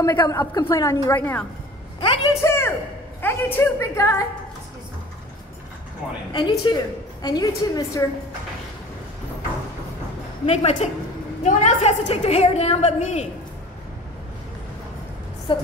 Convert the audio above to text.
Make a complaint on you right now. And you too! And you too, big guy. Come on in. And you too. And you too, mister. Make my take. No one else has to take their hair down but me. So.